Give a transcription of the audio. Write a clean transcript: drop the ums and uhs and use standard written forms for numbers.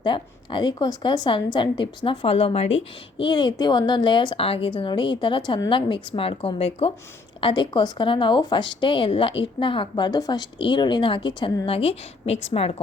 ಅದಕ್ಕೋಸ್ಕರ ಸಣ್ಣ ಸಣ್ಣ ಟಿಪ್ಸ್ನ ಫಾಲೋ ಮಾಡಿ. ಈ ರೀತಿ ಒಂದೊಂದು ಲೇಯರ್ಸ್ ಆಗಿದೆ ನೋಡಿ, ಈ ಥರ ಚೆನ್ನಾಗಿ ಮಿಕ್ಸ್ ಮಾಡ್ಕೊಬೇಕು. ಅದಕ್ಕೋಸ್ಕರ ನಾವು ಫಸ್ಟೇ ಎಲ್ಲ ಹಿಟ್ಟನ್ನ ಹಾಕಬಾರ್ದು, ಫಸ್ಟ್ ಈರುಳ್ಳಿನ ಹಾಕಿ ಚೆನ್ನಾಗಿ ಮಿಕ್ಸ್.